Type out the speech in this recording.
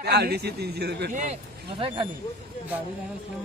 250-300 रुपये. बसाय खाली गाडी नाही.